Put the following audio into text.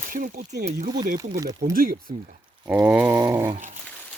피는 꽃 중에 이거보다 예쁜 건 내가 본 적이 없습니다. 어.